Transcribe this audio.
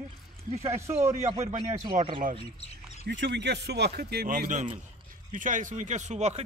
یہِ چھُ اَسہِ سورُے یَپٲرۍ بَنیو اَسہِ واٹر لاگٕنۍ۔ یہِ چھُ وٕنکیٚس سُہ وقت ییٚمہِ وِزِ، یہِ چھُ اَسہِ وٕنکیٚس سُہ وقت۔